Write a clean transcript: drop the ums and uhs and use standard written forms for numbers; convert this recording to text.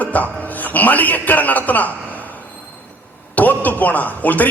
மளிகை கடை நடத்தினா, தோத்து போனா. உங்களுக்கு தெரியும்.